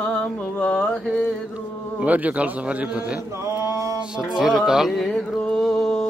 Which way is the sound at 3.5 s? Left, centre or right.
Right.